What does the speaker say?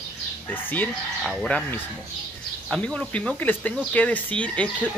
decir ahora mismo. Amigos, lo primero que les tengo que decir es que